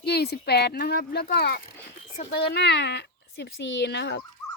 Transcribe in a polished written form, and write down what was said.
28นะครับ แล้วก็สเตอร์หน้า 14นะครับ